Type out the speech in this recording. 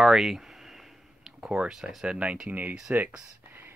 Of course, I said 1986.